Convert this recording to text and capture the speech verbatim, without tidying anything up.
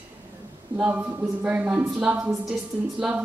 Love was romance, love was distance, love.